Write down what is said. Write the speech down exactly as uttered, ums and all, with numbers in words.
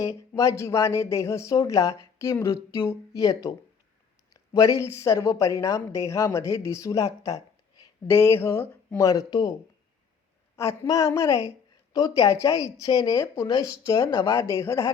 वा जीवाने देह सोडला की मृत्यू येतो. वरील सर्व परिणाम देहामध्ये दिसू लागतात. देह मरतो. आत्मा अमर आहे. तो त्याच्या इच्छेने पुनश्च नवा देह धारण.